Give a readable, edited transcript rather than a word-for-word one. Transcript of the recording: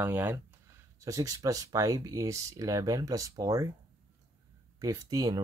Lang yan. So, 6 plus 5 is 11 plus 4, 15.